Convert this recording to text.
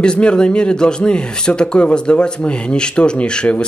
Безмерной мере должны все такое воздавать мы ничтожнейшее.